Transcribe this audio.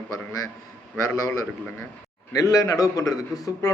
பாருங்களேன், வேறு லெவலில் இருக்குல்லங்க. நெல்லை நடவு பண்ணுறதுக்கு சூப்பரான.